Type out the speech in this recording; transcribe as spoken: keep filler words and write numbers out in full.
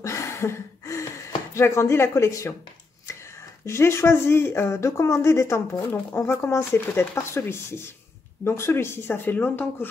J'agrandis la collection. J'ai choisi euh, de commander des tampons, donc on va commencer peut-être par celui-ci. Donc celui-ci, ça fait longtemps que je